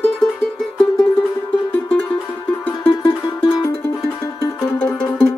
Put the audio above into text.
(no speech)